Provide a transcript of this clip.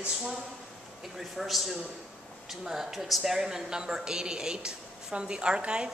This one, it refers to experiment number 88 from the archive.